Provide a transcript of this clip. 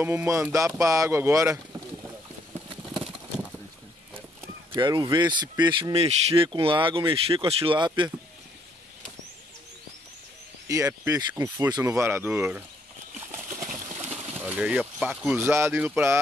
Vamos mandar pra água agora. Quero ver esse peixe mexer com o lago, mexer com a tilápia. E é peixe com força no varador. Olha aí a pacuzada indo pra